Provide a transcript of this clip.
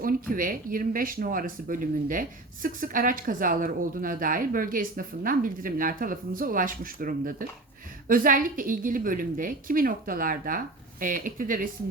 12 ve 25 No arası bölümünde sık sık araç kazaları olduğuna dair bölge esnafından bildirimler tarafımıza ulaşmış durumdadır. Özellikle ilgili bölümde kimi noktalarda ekte de resim.